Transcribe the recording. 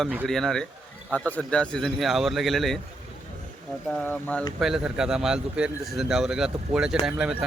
मी इकडे येणार आहे. आता सध्या सीझन हे आवरलं गेलेलं आहे. आता माल पहिल्यासारखा, आता माल जो पेरणीचा सीझन ते आवरला गेला. आता पोळ्याच्या टाईमला मित्रांनो.